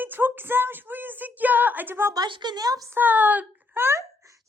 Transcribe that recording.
Çok güzelmiş bu yüzük ya. Acaba başka ne yapsak? Ha?